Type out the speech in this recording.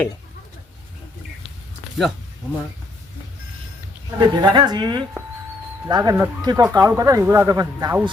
લો. બે ભેગા થયા છે લાગે નક્કી કોઈ કાળું કરતા ને એવું લાગે, પણ જાવું.